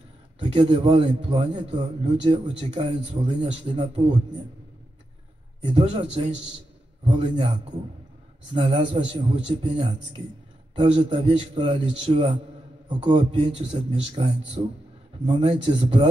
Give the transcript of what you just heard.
To kiedy Wolyń płonie, to ludzie uciekając z Wołynia szli na południe. I duża część Wolyniaków znalazła się w Hucie Pieniackiej. Także ta wieś, która liczyła około 500 mieszkańców, w momencie zbrodni